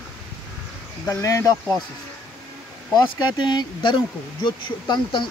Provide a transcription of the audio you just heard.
The land of passes. Pass कहते हैं दरों को, जो तंग तंग।